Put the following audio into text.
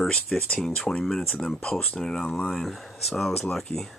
First 15, 20 minutes of them posting it online, so I was lucky.